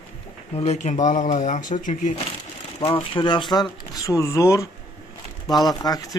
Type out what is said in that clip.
Lekin baliqlar yaxshi, chunki baliq ko'ryapsizlar, suv zo'r, baliq aktiv.